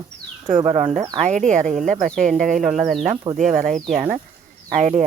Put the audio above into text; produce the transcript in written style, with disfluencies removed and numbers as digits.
ട്യൂബറുണ്ട്. ID അറിയില്ല, പക്ഷേ എന്റെ കയ്യിലുള്ളതെല്ലാം പുതിയ വെറൈറ്റിയാണ്. ID.